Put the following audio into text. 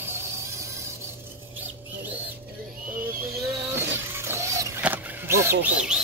Hit it, hit it, bring it around. Oh.